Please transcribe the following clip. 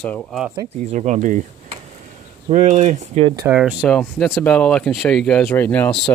So I think these are going to be really good tires. So that's about all I can show you guys right now.